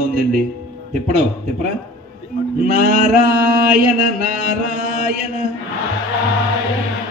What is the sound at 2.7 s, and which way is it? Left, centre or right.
Male singing, right.